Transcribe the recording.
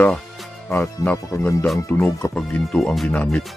At napakaganda ang tunog kapag ginto ang ginamit.